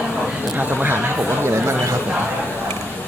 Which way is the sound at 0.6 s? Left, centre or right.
Right.